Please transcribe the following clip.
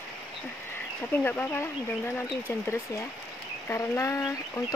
Tapi nggak apa-apa lah, mudah-mudahan nanti hujan deras ya. Karena untuk